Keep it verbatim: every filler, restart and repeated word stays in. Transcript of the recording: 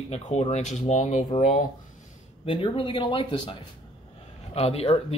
And a quarter inches long overall, then you're really gonna like this knife. Uh, the, the